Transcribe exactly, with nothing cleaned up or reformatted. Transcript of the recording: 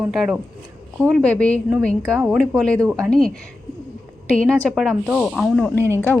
ఉంటాడు. Cool baby, నువ్వు ఇంకా ఓడిపోలేదు అని టీనా చెప్పడంతో, అవును నేను ఇంకా.